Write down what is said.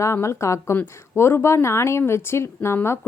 வராமல் காக்கும். 1 ரூபா நாணயம் வச்சு நம்ம.